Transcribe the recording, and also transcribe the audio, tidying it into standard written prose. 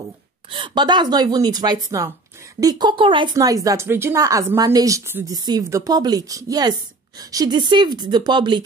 But that's not even it right now. The cocoa right now is that Regina has managed to deceive the public. Yes, she deceived the public.